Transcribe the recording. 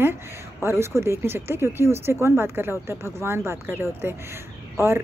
और उसको देख नहीं सकते, क्योंकि उससे कौन बात कर रहा होता है, भगवान बात कर रहे होते हैं। और।